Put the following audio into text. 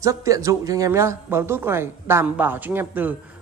Rất tiện dụng cho anh em nhá. Bluetooth con này đảm bảo cho anh em từ.